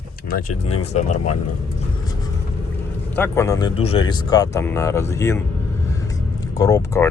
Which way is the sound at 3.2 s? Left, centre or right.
Centre.